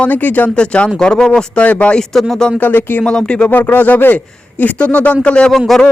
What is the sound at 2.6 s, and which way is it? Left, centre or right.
Speech, left.